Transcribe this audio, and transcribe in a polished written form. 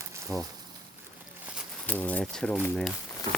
더 애처롭네요.